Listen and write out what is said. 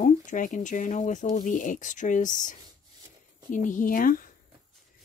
Dragon journal with all the extras in here.